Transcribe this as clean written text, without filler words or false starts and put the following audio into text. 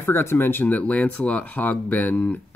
I forgot to mention that Lancelot Hogben